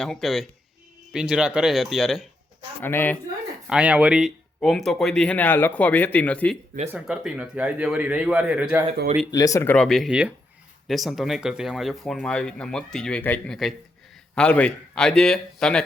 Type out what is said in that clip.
શું કહેવાય, પિંજરા કરે છે અત્યારે. અને અહીંયા વરી ઓમ તો કોઈ દી હે ને આ લખવા બેહતી નથી, લેસન કરતી નથી. આજે વરી રવિવાર હે, રજા હે, તો વરી લેસન કરવા બેસીએ. લેસન તો નહીં કરતી, આમાં જો ફોનમાં આવી રીતના મતતી જોઈએ કંઈક ને કંઈક. હાલ ભાઈ, આજે તને.